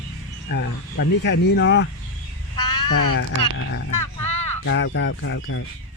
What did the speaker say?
วันนี้แค่นี้เนาะ ค่ะ ครับครับครับครับครับ